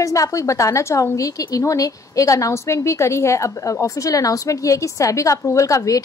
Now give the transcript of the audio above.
मैं आपको एक बताना चाहूंगी कि इन्होंने एक अनाउंसमेंट भी करी है। अब ऑफिशियल अनाउंसमेंट ये है कि सेबी का अप्रूवल का वेट।